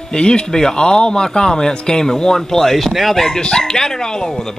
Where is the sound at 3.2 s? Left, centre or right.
Left.